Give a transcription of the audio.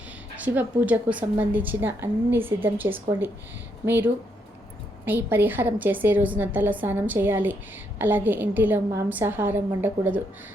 శివ పూజకు సంబంధించిన అన్ని సిద్ధం చేసుకోండి. మీరు ఈ పరిహారం చేసే రోజున తల స్నానం చేయాలి. అలాగే ఇంటిలో మాంసాహారం వండకూడదు.